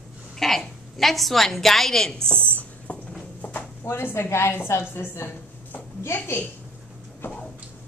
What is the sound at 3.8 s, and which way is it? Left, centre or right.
A woman's voice, left.